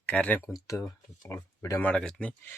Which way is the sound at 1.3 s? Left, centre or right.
Left.